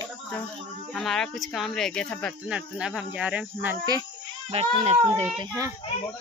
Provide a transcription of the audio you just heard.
तो हमारा कुछ काम रह गया था, बर्तन वर्तन, अब हम जा रहे हैं नल पे, बर्तन वर्तन धोते हैं।